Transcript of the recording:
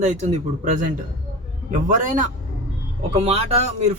అవుతుంది ఇప్పుడు ప్రజెంట్. ఎవరైనా ఒక మాట మీరు.